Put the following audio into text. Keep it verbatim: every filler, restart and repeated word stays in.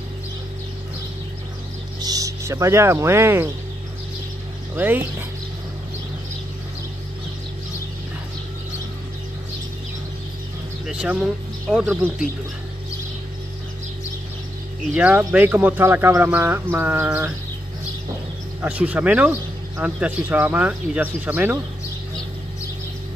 Se para allá, mujer. ¿Lo veis? Le echamos otro puntito. Y ya veis cómo está la cabra más, más achucha menos. Antes achuchaba más y ya achucha menos.